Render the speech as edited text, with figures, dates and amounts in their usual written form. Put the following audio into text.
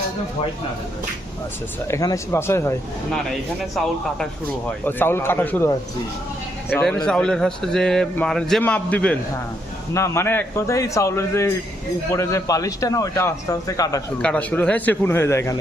White না। আচ্ছা আচ্ছা, এখানে এসে বাসায় হয়? না না, এখানে চাউল কাটা শুরু হয়। ও, চাউল কাটা শুরু হয়। জি। এটা চাউলের হচ্ছে যে মাপ দিবেন। হ্যাঁ, না মানে এক কথাই চাউলের যে উপরে যে পালিশটা না, ওইটা আস্তে আস্তে কাটা শুরু হয়ে চেকুন হয়ে যায় এখানে।